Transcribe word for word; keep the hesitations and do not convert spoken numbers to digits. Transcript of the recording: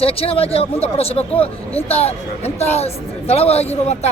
ಶೈಕ್ಷಣಿಕವಾಗಿ ಮುಂದುವರಿಸಬೇಕು. ಇಂಥ ಇಂಥ ಸ್ಥಳವಾಗಿರುವಂಥ.